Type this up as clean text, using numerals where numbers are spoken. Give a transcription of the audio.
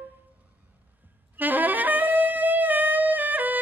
(no speech)